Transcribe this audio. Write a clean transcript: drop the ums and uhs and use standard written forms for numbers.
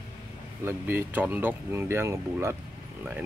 Lebih condok dan dia ngebulat. Nah, ini.